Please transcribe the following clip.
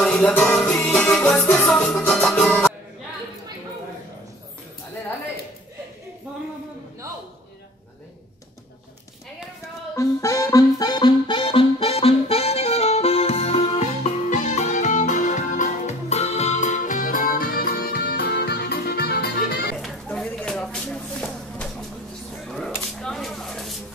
Baila contigo es que son. Dale, dale. No. I got a rose. Don't really get it off the ground.